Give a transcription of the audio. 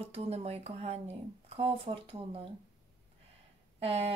Fortuny, moi kochani. Koło fortuny.